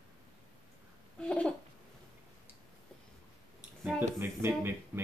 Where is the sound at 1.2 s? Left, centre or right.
Centre.